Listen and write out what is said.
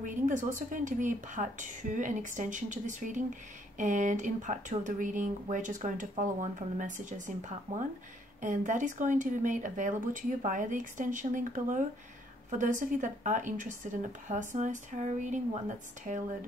Reading. There's also going to be part two, an extension to this reading, and in part two of the reading, we're just going to follow on from the messages in part one, and that is going to be made available to you via the extension link below. For those of you that are interested in a personalized tarot reading, one that's tailored